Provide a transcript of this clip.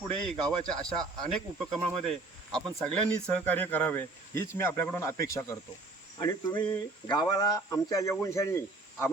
पुढेही गावाच्या अशा अनेक उपक्रमामध्ये आपण सगळ्यांनी सहकार्य करावे, हीच मी आपल्याकडून अपेक्षा करतो. आणि तुम्ही गावाला आमच्या येऊन शनी.